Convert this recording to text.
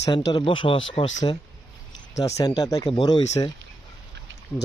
সেন্টারে বসবাস করছে, যা সেন্টার থেকে বড় হয়েছে।